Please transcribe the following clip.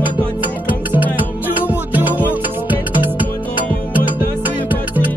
My party, come to my own. You want to spend this money, you must dance in party.